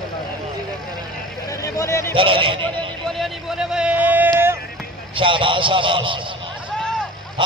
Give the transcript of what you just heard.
چلو جی۔ شاباش، شاباش۔